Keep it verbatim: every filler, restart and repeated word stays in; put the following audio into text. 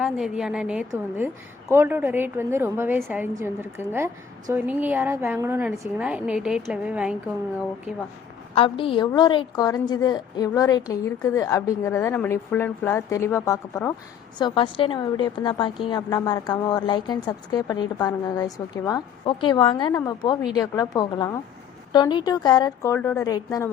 தேதியான நேற்று வந்து கோல்டோட ரேட் வந்து ரொம்பவே சரிஞ்சு வந்திருக்குங்க. ஸோ நீங்கள் யாராவது வாங்கணும்னு நினச்சிங்கன்னா இந்த டேட்டில் போய் வாங்கிக்கோங்க, ஓகேவா? அப்படி எவ்வளோ ரேட் குறைஞ்சிது, எவ்வளோ ரேட்டில் இருக்குது அப்படிங்கிறத நம்ம ஃபுல் அண்ட் ஃபுல்லாக தெளிவாக பார்க்க போகிறோம். ஸோ ஃபஸ்ட்டே நம்ம வீடியோ எப்போ தான் பார்க்கிங்க அப்படின்னா மறக்காமல் ஒரு like and subscribe பண்ணிட்டு பாருங்கள் கைஸ், ஓகேவா? ஓகே, வாங்க நம்ம இப்போ வீடியோக்குள்ளே போகலாம். Twenty two carat கோல்டோட rate தான் நம்ம.